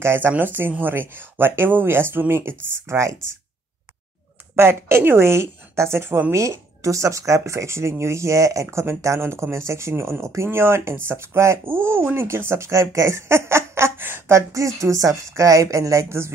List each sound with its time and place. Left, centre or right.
0.0 s speech: right
0.3 s speech: right
2.9 s speech: right
4.6 s speech: right
6.3 s speech: right
11.6 s speech: right
14.2 s speech: right